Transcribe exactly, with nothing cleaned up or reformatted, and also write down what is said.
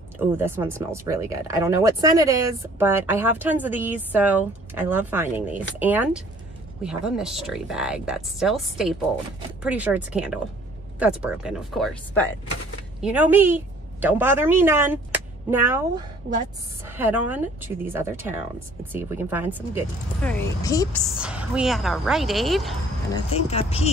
Oh, this one smells really good. I don't know what scent it is, but I have tons of these, so I love finding these. And we have a mystery bag that's still stapled. Pretty sure it's a candle. That's broken, of course, but you know me, don't bother me none. Now let's head on to these other towns and see if we can find some goodies. All right, peeps, we had a Rite Aid and I think a